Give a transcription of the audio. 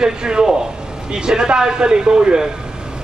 聚落，以前的大安森林公园。